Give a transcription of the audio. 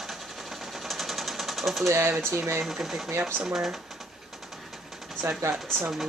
Hopefully I have a teammate who can pick me up somewhere. So I've got some